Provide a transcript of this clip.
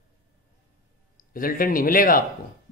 Resultant नहीं मिलेगा आपको।